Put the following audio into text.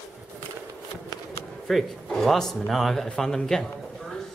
Freak, I lost them and now I found them again.